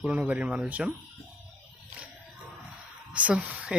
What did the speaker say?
পুরোনো বাড়ির মানুষজন। সো।